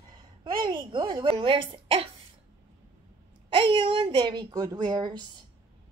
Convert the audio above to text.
Very good. Where's F? Ayun, very good. Where's